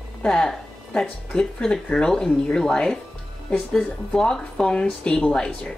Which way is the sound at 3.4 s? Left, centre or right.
Left.